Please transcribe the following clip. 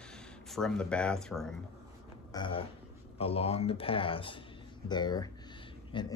From the bathroom along the path there and